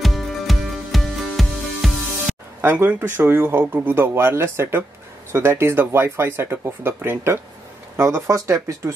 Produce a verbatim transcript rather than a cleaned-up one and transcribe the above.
I'm going to show you how to do the wireless setup. So that is the Wi-Fi setup of the printer. Now the first step is to